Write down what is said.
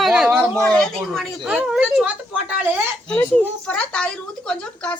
வாரம் எத்தனை சோத்து போட்டாலும் சூப்பரா தயிர் ஊத்தி கொஞ்சம்.